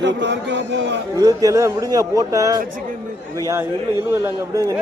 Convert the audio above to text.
27 தான் விடுங்க, போட்டேன். இழுவு இல்லைங்க, விடுங்க.